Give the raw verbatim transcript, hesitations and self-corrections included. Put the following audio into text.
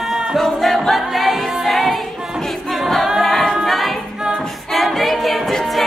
Don't let what they say keep you up at night, and they can't detain.